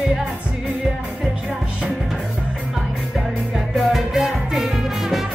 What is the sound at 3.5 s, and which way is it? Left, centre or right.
Music, centre.